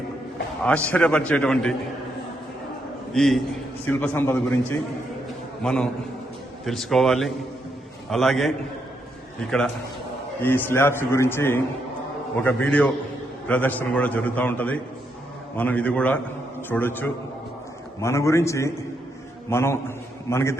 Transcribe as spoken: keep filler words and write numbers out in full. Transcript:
ఆశ్చర్యపరిచేటువంటి ఈ శిల్ప సంపద గురించి మనం తెలుసుకోవాలి. అలాగే ఇక్కడ ఈ స్లాబ్స్ గురించి ఒక వీడియో ప్రదర్శన కూడా జరుగుతూ ఉంటుంది. మనం ఇది కూడా చూడొచ్చు. మన గురించి మనం మనకి.